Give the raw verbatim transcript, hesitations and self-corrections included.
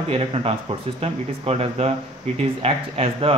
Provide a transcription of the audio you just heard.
The electron transport system, it is called as the it is acts as the.